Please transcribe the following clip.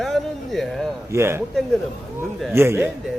나는 예. 예. 못된 거는 맞는데 예, 예. 왜 내